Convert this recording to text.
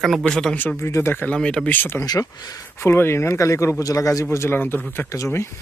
91% video দেখালাম, এটা 20 শতাংশ। ফুলবাড়ি ইউনিয়ন, কালিয়াকৈর উপজেলা, গাজীপুর জেলার অন্তর্ভুক্ত একটা জমি।